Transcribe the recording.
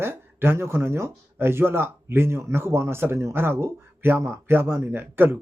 ဒန်းညွန့်9ညွန့်ရွက်လ4ညွန့်နှစ်ခုပေါင်းတော့11ညွန့်အဲ့ဒါကိုဘုရားမှာဘုရားပန်းအနေနဲ့ကတ်လူ။